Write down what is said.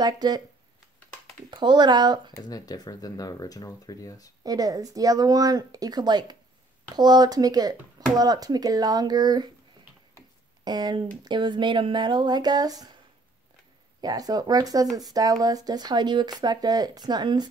Expect it. You pull it out. Isn't it different than the original 3DS? It is. The other one, you could like pull out to make it longer, and it was made of metal, I guess. Yeah, so it works as a stylus, just how you expect it. It's nothing.